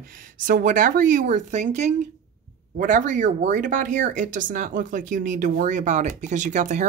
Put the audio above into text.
So whatever you were thinking, whatever you're worried about here, it does not look like you need to worry about it because you got the